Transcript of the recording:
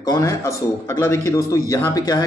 कौन है? अशोक। अगला देखिए दोस्तों, यहाँ पे क्या है?